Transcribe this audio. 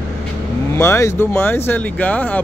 Mais do mais é ligar a